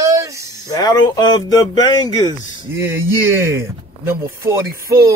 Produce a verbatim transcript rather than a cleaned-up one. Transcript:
Battle of the Bangers. Yeah, yeah. Number forty-four.